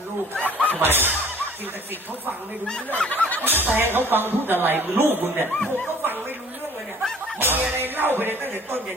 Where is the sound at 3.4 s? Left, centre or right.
Right.